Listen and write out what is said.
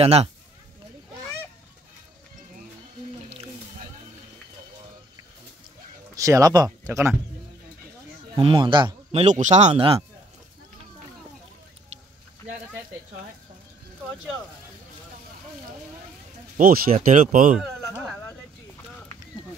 Nè. Xẻ lắm à, cho con này. Không muốn ta, mấy lúc cũng sao nữa. Ô, xẻ thế rồi bơ.